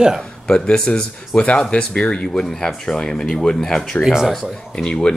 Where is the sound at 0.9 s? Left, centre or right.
Centre.